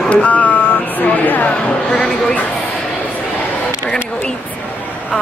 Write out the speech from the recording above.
So yeah, we're gonna go eat. We're gonna go eat.